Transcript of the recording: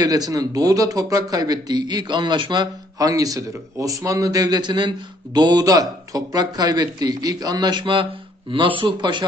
Devleti'nin doğuda toprak kaybettiği ilk anlaşma hangisidir? Osmanlı Devleti'nin doğuda toprak kaybettiği ilk anlaşma Nasuh Paşa.